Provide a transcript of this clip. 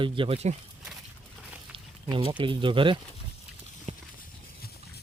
આવી ગયા પછી ને મોકલી દીધો ઘરે.